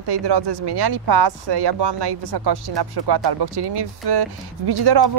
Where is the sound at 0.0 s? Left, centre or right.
Right.